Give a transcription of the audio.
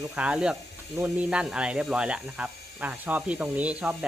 ลูกค้าเลือกนู่นนี่นั่นอะไรเรียบร้อยแล้วนะครับชอบที่ตรงนี้ชอบแบบ